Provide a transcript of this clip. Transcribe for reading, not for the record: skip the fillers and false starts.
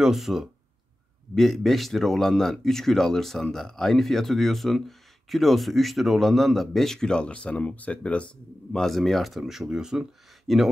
Kilosu 5 lira olandan 3 kilo alırsan da aynı fiyatı ödüyorsun. Kilosu 3 lira olandan da 5 kilo alırsan, ama bu set biraz malzemeyi artırmış oluyorsun. Yine.